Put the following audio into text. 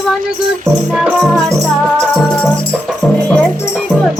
గూర్చిన వార్త, శ్రీ యేసుని.